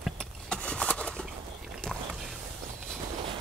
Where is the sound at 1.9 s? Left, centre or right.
Centre.